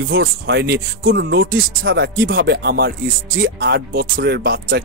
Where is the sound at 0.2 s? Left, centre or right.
Right.